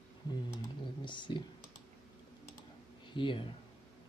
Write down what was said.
Let me see here.